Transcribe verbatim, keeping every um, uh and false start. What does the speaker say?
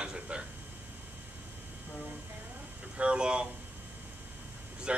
Right there? They're parallel because they're